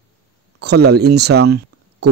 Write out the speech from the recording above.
Khawlal innsang.